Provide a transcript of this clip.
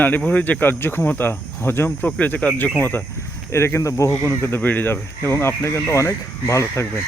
নাড়িভুঁড়ির যে কার্যক্ষমতা, হজম প্রক্রিয়ার যে কার্যক্ষমতা, এটা কিন্তু বহুগুণ কিন্তু বেড়ে যাবে এবং আপনি কিন্তু অনেক ভালো থাকবেন।